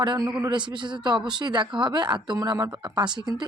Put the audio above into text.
পরে অন্য কোনো রেসিপির সাথে তো অবশ্যই দেখা হবে, আর তোমরা আমার পাশে কিন্তু।